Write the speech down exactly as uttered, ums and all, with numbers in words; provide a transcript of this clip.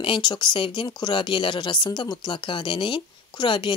En çok sevdiğim kurabiyeler arasında mutlaka deneyin. Kurabiye.